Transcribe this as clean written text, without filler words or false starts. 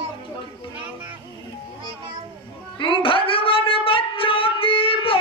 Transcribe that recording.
भगवान बच्चों की।